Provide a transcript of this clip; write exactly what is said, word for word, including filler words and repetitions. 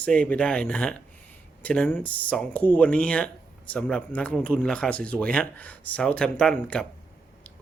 ซ่ไปได้นะฮะ ฉะนั้น สอง คู่วันนี้ฮะสำหรับนักลงทุนราคาสวยๆฮะเซาท์แฮมป์ตันกับ